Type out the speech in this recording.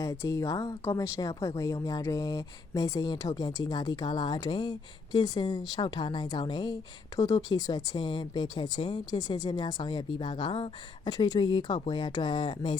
ကျေးရွာကော်မရှင်အဖွဲ့ခွဲရုံးများတွင် မဲစာရင်းထုတ်ပြန်ကြေညာသည့်ကာလအတွင်း ပြင်ဆင်လျှောက်ထားနိုင်ကြောင်းနဲ့ ထိုသို့ဖြည့်စွက်ခြင်း၊ပယ်ဖျက်ခြင်း၊ပြင်ဆင်ခြင်းများဆောင်ရွက်ပြီးပါက အထွေထွေရွေးကောက်ပွဲအတွက်မဲ